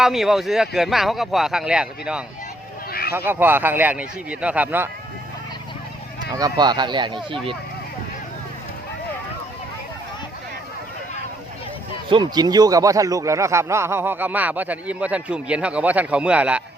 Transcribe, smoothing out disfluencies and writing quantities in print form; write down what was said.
มีเว้าซื้อเกิดมาเขาก็พอครั้งแรกพี่น้อง เขาก็พอครั้งแรกในชีวิตเนาะครับเนาะ เขาก็พอครั้งแรกในชีวิต ซุ่มกินอยู่กับบ่ท่านลุกแล้วเนาะครับเนาะเฮาก็มาบ่ท่านอิ่มบ่ท่านชุ่มเย็นเฮาก็บ่ท่านเข้าเมื่อละ